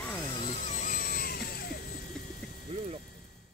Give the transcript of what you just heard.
Belum lok.